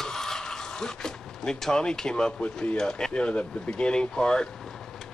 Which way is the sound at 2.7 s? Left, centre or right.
Centre.